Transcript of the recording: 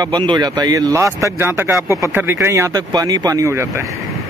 बंद हो जाता है। ये लास्ट तक जहाँ तक आपको पत्थर दिख रहे हैं यहाँ तक पानी पानी हो जाता है।